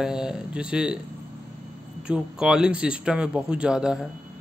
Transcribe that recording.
जैसे जो calling system है बहुत ज़्यादा है।